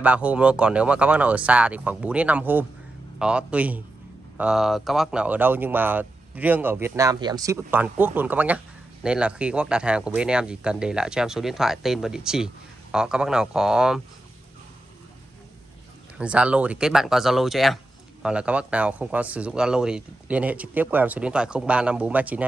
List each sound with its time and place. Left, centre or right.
0.0 s speech: centre
16.2 s speech: centre